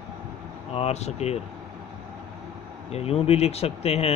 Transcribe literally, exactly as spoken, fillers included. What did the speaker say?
R square, या यूँ भी लिख सकते हैं।